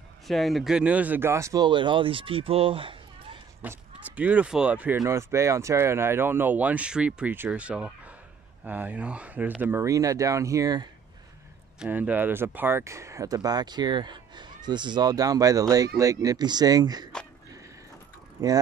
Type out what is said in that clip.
Sharing the good news, the gospel with all these people. It's beautiful up here in North Bay, Ontario, and I don't know one street preacher, so, you know, there's the marina down here, and there's a park at the back here. So this is all down by the lake, Lake Nipissing. Yeah.